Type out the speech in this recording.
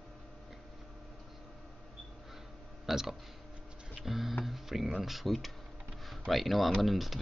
Let's go. Free run, sweet. Right, you know what? I'm gonna end the